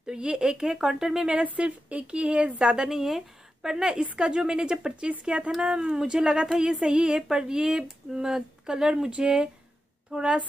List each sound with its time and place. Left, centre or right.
0.0 s speech: right
1.4 s speech: right
2.9 s speech: centre
10.1 s speech: right